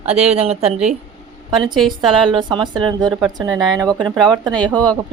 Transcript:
అదేవిధంగా తండ్రి, పనిచేయి స్థలాల్లో సమస్యలను దూరపరచండి నాయన. ఒకని ప్రవర్తన యెహోవాకు.